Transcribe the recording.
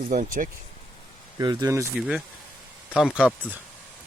Buradan çek. Gördüğünüz gibi tam kaptı.